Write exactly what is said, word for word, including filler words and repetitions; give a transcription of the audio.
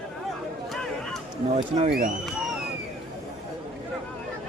నువ్వు వచ్చినావు ఇక.